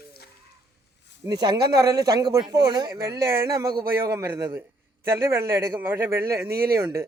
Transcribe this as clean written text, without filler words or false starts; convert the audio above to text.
ഇനി ശംഖെന്ന് പറയുന്നത് ശംഖ് പുഷ്പമാണ്. വെള്ളയാണ് നമുക്ക് ഉപയോഗം വരുന്നത്. ചിലർ വെള്ള എടുക്കും, പക്ഷേ വെള്ള നീലയുണ്ട്.